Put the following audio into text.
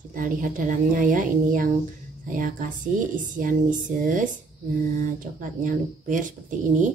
Kita lihat dalamnya ya, ini yang saya kasih isian mises. Nah, coklatnya luber seperti ini.